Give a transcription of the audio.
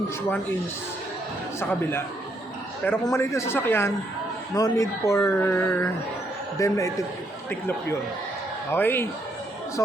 1 inch sa kabila. Pero kung maliit yung sasakyan, no need for them na itiklop yun. Okay?